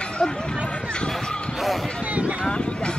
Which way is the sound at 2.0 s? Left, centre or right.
Right.